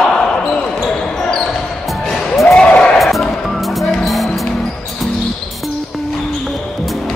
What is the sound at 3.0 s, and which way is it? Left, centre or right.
Music, centre.